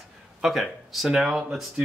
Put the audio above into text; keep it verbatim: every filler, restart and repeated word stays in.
Okay, so now let's do